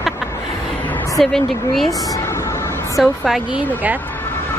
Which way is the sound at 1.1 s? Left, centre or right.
Centre.